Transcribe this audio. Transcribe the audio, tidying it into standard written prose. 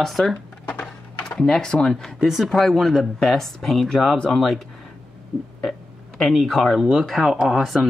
Duster. Next one. This is probably one of the best paint jobs on like any car. Look how awesome